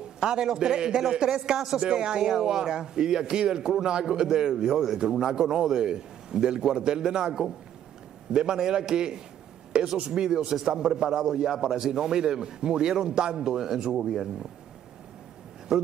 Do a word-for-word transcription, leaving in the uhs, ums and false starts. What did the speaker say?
Ah, de los, de, tres, de, de los tres casos que Ocoa hay ahora. Y de aquí del Club Naco, de, digo, del Club Naco no, de, del cuartel de Naco. De manera que esos vídeos están preparados ya para decir, no, mire, murieron tanto en, en su gobierno. Pero